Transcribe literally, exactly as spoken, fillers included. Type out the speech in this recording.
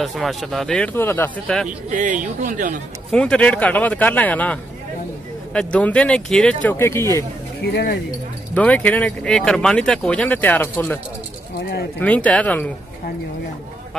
माशाअल्लाह। रेट तो दस दित्ता है। ये यूट्यूब ते होना। फोन ते रेट घट वध कर लांगा ना। दोंदे ने खीरे चौके की है? खीरे ने जी। दोवें खीरे ने। ये कुर्बानी तक हो जांदे तैयार फुल? हो जाए। उम्मीद है ਤੁਹਾਨੂੰ? हां जी, हो जाए।